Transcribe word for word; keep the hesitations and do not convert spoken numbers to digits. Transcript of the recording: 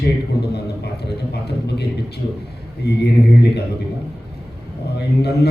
ಇಟ್ಕೊಂಡು ನನ್ನ ಪಾತ್ರ ಇದೆ. ಪಾತ್ರದ ಬಗ್ಗೆ ಹೆಚ್ಚು ಈಗೇನು ಹೇಳಲಿಕ್ಕೆ ಆಗೋದಿಲ್ಲ. ಇನ್ನು ನನ್ನ.